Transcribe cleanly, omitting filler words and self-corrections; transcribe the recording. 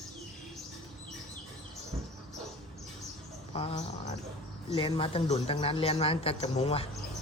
ป๊าด แล่นมาตั้งโดนตั้งนาน แล่นมาตั้งแต่จักโมงวะ